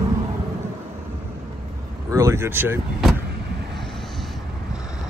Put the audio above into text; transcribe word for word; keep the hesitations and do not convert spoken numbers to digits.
Really good shape.